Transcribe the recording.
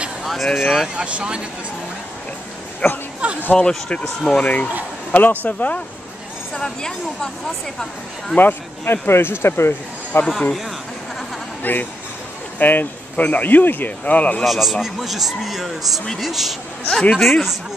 Nice and shiny. I shined it this morning. Polished it this morning. Alors ça va? Ça va bien, nous on parle français par contre, hein. Moi, un peu, juste un peu, pas beaucoup. Oui. And but not you again. Oh là là là là. Moi je suis Swedish. Swedish?